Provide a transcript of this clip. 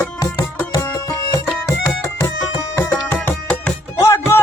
ও গো।